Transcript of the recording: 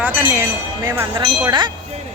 తర్వాత మేమందరం కూడా.